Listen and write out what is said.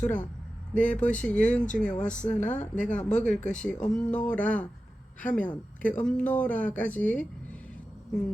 주라. 내 벗이 여행 중에 왔으나 내가 먹을 것이 없노라 하면, 그 없노라까지.